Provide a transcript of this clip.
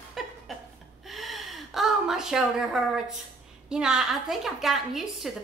Oh, my shoulder hurts. You know, I think I've gotten used to the